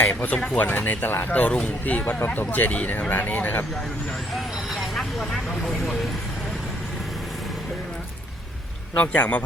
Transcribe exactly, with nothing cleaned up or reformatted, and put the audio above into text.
ญ่พอสมควรนะในตลาดโต้รุ่งที่วัดพระปฐมเจดีย์นะครับร้านนี้นะครับ นอกจากมะ